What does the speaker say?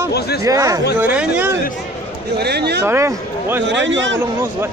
What's this? Yeah. You Iranian? You Iranian? Sorry? Why do you have a long nose? What?